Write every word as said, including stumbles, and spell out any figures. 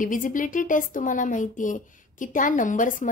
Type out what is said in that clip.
Divisibility test तुम्हाला माहिती आहे की त्या नंबर्समध्ये.